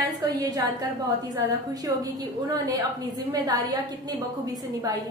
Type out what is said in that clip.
Fans को ये जानकर बहुत ही ज्यादा खुशी होगी कि उन्होंने अपनी जिम्मेदारियां कितनी बखूबी से निभाई।